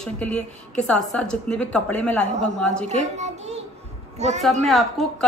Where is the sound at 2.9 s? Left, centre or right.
Right.